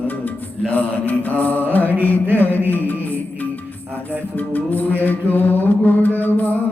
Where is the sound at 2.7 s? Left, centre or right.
Left.